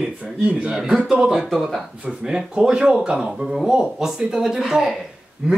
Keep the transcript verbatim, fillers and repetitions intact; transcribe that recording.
ねですね。いいねじゃない、グッドボタン。グッドボタン。そうですね。高評価の部分を押していただけると、はい。め